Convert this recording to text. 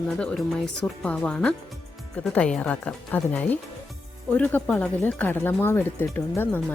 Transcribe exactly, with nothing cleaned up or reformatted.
ഒരു മൈസൂർ പാവാണ്. ഇത് തയ്യാറാക്കാം. അതിനായി ഒരു കപ്പ് അളവിൽ കടലമാവ് എടുത്തിട്ടുണ്ട്. നന്നായി.